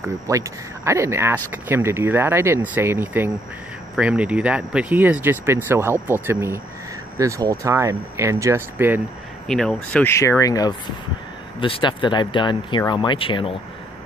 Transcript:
Group. Like, I didn't ask him to do that. I didn't say anything for him to do that, but he has just been so helpful to me this whole time and just been, you know, so sharing of the stuff that I've done here on my channel.